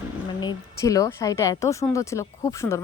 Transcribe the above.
মানে ছিল, শাড়িটা এত সুন্দর ছিল, খুব সুন্দর।